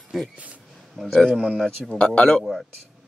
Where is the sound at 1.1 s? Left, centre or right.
Centre.